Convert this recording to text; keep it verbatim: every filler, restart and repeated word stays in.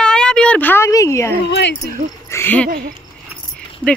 आया भी और भाग भी गया है।